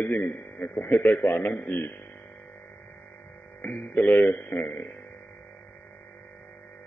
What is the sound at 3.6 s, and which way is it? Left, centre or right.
A man's voice, left.